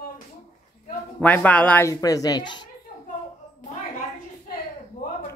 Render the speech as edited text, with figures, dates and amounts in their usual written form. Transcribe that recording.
Uma embalagem de presente. Mãe, larga de ser boba.